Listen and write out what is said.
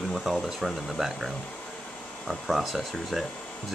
Even with all this running in the background, our processor's at